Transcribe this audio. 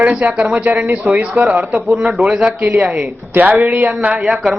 वेळेस या कर्मचाऱ्यांनी सोयीस्कर अर्थपूर्ण डोळेझाक केली आहे. त्यावेळी यांना या.